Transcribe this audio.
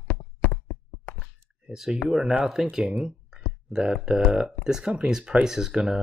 Okay, so you are now thinking that this company's price is going to